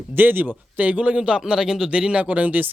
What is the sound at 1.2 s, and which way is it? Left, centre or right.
Speech, right.